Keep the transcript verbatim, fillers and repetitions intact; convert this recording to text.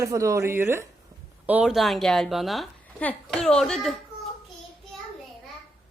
Tarafa doğru yürü. Oradan gel bana. Heh, dur orada dur.